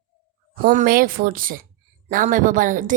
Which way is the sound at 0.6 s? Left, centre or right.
Right.